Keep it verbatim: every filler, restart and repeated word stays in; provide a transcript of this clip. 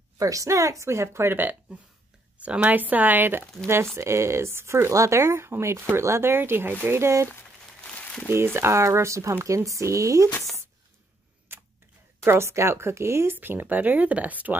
For snacks, we have quite a bit. So on my side, this is fruit leather, homemade fruit leather, dehydrated. These are roasted pumpkin seeds, Girl Scout cookies, peanut butter, the best one.